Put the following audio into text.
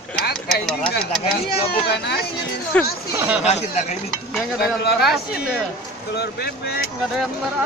Kagak, ini enggak bukan asin. Asin tak ini. Ya enggak ada telur asin ya. Telur bebek. Enggak ada yang telur.